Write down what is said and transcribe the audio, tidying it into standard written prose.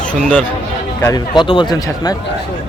সুন্দর গাভী। কত বলছেন শেষ ম্যাচ?